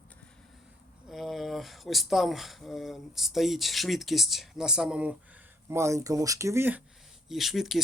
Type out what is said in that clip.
Ось там стоїть швидкість на самому маленькому шківі і швидкість.